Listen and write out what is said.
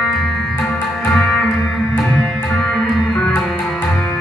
(no speech)